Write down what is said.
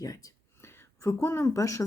5. Виконуємо перше.